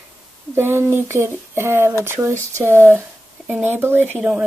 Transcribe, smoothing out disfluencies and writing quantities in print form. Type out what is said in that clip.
Then you could have a choice to enable it if you don't.